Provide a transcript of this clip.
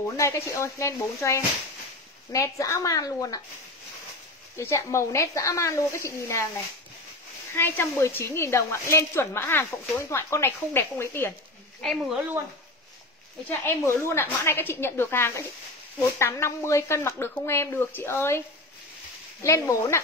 4 đây các chị ơi, lên 4 cho em. Nét dã man luôn ạ. Được chưa? Màu nét dã man luôn các chị nhìn hàng này. 219.000 đồng ạ. Lên chuẩn mã hàng cộng số điện thoại. Con này không đẹp không lấy tiền. Em hứa luôn. Được chưa? Em hứa luôn ạ. Mã này các chị nhận được hàng các chị. 4850 cân mặc được không em? Được chị ơi. Lên 4 ạ.